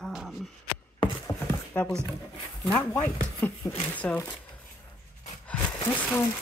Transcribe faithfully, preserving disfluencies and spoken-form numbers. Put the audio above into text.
Um, that was not white. So this one.